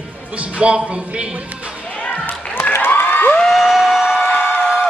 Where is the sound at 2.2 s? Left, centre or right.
Left.